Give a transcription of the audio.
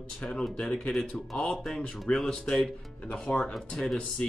Channel dedicated to all things real estate in the heart of Tennessee.